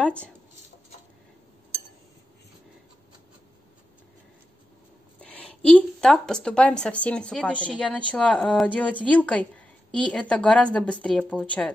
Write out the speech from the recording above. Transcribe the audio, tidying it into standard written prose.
И так поступаем со всеми цукатами. Следующее я начала делать вилкой, и это гораздо быстрее получается.